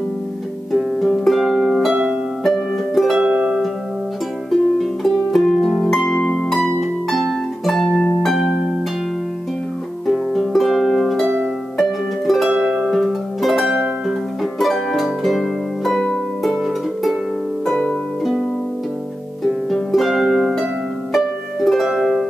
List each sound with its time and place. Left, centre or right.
0.7 s harp: centre
2.4 s music: centre
3.2 s music: centre
4.5 s harp: centre
6.0 s harp: centre
6.5 s harp: centre
10.0 s music: centre
12.4 s music: centre
16.6 s harp: centre
19.4 s harp: centre
21.6 s music: centre